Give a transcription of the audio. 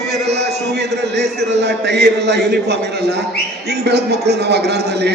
ಇರಲ್ಲ, ಶೂ ಇದ್ರೆ ಲೇಸ್ ಇರಲ್ಲ, ಟೈ ಇರಲ್ಲ, ಯೂನಿಫಾರ್ಮ್ ಇರಲ್ಲ. ಹಿಂಗ್ ಬೆಳೆದ ಮಕ್ಕಳು ನಾವು ಅಗ್ರಹಾರದಲ್ಲಿ.